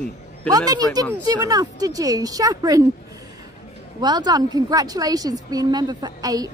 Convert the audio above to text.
Well, then you didn't do enough, did you? Sharon, well done. Congratulations for being a member for 8